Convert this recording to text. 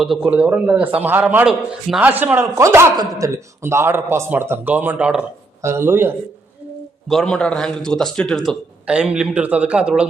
ಕುಲದವರೆಲ್ಲ ಸಂಹಾರ ಮಾಡು, ನಾಶ ಮಾಡೋರು ಕೊಂದು ಹಾಕಂತೇಳಿ ಒಂದು ಆರ್ಡರ್ ಪಾಸ್ ಮಾಡ್ತಾನೆ. Government order. ಅಲ್ಲೂಯ್ಯ. Government order ಹೆಂಗೆ ಇರ್ತದೆ ಗೊತ್ತಾ? ಸ್ಟ್ರಿಕ್ಟ್ ಇರ್ತದೆ, ಟೈಮ್ ಲಿಮಿಟ್ ಇರ್ತದೆ. ಅದಕ್ಕೆ ಅದ್ರೊಳಗೆ.